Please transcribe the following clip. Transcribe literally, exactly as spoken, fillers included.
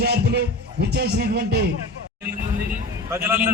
విద్యార్థులు విచ్చేసినటువంటి. ప్రజలందరూ.